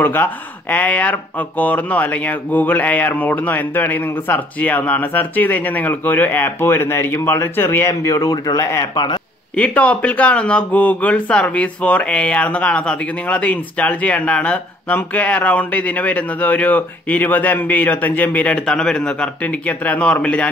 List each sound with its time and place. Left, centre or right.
0.0 s speech: left
7.9 s speech: left
9.6 s speech: centre
19.4 s speech: left